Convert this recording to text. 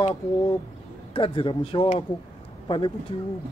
Wako wogadzira musha wako pane kuti.